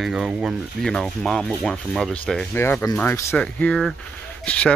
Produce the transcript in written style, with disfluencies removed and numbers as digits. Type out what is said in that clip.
A woman, you know, mom would want for Mother's Day. They have a knife set here. Chef.